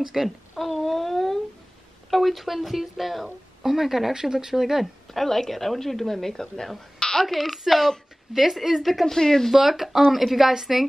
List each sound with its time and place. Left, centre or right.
0.0 s speech: centre
0.6 s a sound: centre
2.0 s speech: centre
4.1 s speech: right
5.1 s a woman's voice: centre
7.0 s a sound: left
7.2 s a woman's voice: centre
9.0 s a woman's voice: centre
9.5 s a woman's voice: centre